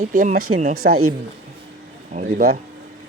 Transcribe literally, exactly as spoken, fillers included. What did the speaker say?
A T M machine, no? Saib. O, di ba?